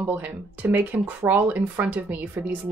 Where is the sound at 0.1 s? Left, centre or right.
Right.